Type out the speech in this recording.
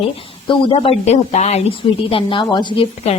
तो उद्या बड्डे होता आणि स्वीटी त्यांना वॉच गिफ्ट करणार.